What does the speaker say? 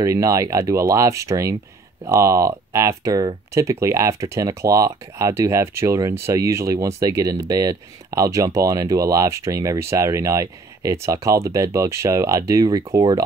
Night, I do a live stream typically after 10 o'clock. I do have children, so usually once they get into bed, I'll jump on and do a live stream every Saturday night. It's called The Bedbug Show. I do record